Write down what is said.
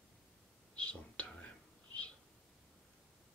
Sometimes.